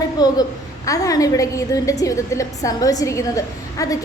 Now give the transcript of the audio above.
പോകും. അതാണ് ഇവിടെ ഗീതുവിന്റെ ജീവിതത്തിലും സംഭവിച്ചിരിക്കുന്നത്. അത്.